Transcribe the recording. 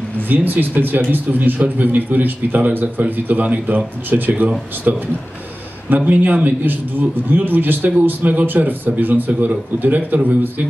Więcej specjalistów niż choćby w niektórych szpitalach zakwalifikowanych do trzeciego stopnia. Nadmieniamy, iż w dniu 28 czerwca bieżącego roku dyrektor Wojewódzkiego